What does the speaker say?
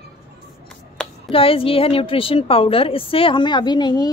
Guys ये है nutrition powder, इससे हमें अभी नहीं।